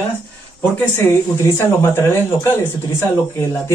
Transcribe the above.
Porque se utilizan los materiales locales, se utiliza lo que la tierra.